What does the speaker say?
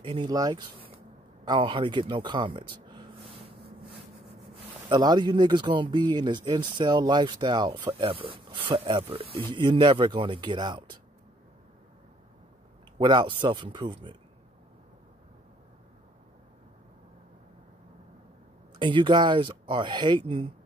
Any likes. I don't hardly get no comments. A lot of you niggas gonna be in this incel lifestyle forever. Forever. You're never gonna get out without self-improvement. And you guys are hating.